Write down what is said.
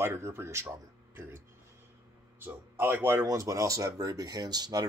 Wider gripper, you're stronger, period. So I like wider ones, but I also have very big hands. Not